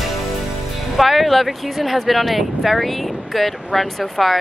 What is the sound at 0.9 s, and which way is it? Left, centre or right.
Speech, centre.